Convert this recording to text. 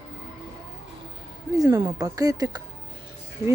Візьмемо пакетик.